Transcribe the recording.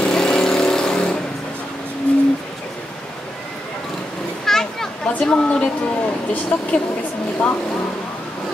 마지막 노래도 이제 시작해 보겠습니다.